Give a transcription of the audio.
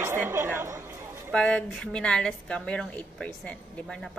Lang. Pag minalas ka, mayroong 8%. Di ba?